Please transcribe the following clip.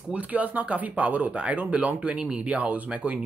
Schools के पास ना काफी पावर होता है। I don't belong to any media house, मैं कोई।